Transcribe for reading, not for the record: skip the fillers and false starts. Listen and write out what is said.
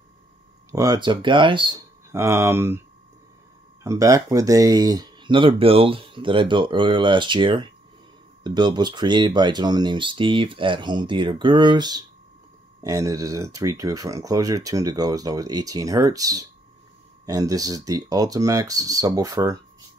What's up, guys? I'm back with another build that I built earlier last year. The build was created by a gentleman named Steve at Home Theater Gurus, and it is a 3 cubic foot enclosure tuned to go as low as 18 hertz. And this is the Ultimaxx subwoofer.